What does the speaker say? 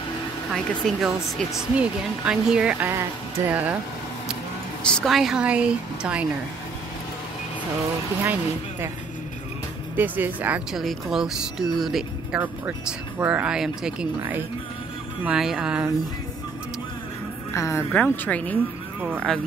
Hi Casingles, it's me again. I'm here at the Sky High Diner. So behind me there. This is actually close to the airport where I am taking my ground training for